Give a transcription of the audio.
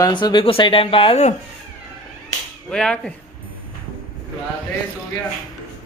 अंशु बिल्कुल सही टाइम पे आया तू। वो आके सो गया।